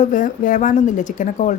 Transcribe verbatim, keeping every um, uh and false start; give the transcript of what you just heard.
വേവാനൊന്നുമില്ല, ചിക്കനൊക്കെ.